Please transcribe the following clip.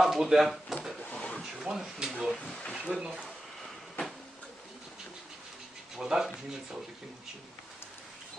Буде, я так червоне, щоб не було більш видно. Вода підніметься отаким чином.